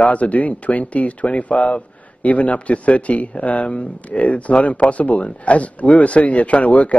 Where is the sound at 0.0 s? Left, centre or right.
Left.